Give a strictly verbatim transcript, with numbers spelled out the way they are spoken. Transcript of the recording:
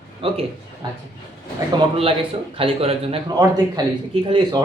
ওকে, আচ্ছা, একটা মোটর লাগাইছো খালি করার জন্য, এখন অর্ধেক খালি হয়েছে। কি খালি হয়েছে?